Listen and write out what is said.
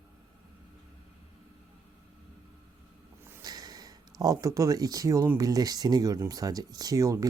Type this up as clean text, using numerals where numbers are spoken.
Altlıkta da iki yolun birleştiğini gördüm sadece. İki yol.